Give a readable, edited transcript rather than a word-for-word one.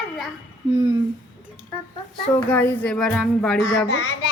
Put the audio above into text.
So guys, এবার আমি বাড়ি যাব।